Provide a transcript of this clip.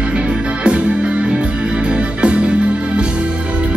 (no speech)